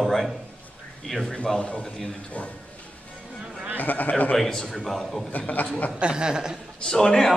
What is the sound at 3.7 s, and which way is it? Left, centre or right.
Speech, left.